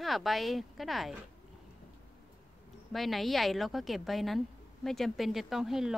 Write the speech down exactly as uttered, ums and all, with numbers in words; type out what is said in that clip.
ห้าใบก็ได้ ใบไหนใหญ่เราก็เก็บใบนั้น ไม่จำเป็นจะต้องให้